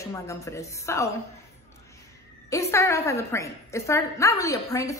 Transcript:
Chew my gum for this. So it started off as a prank. It started, not really a prank. It's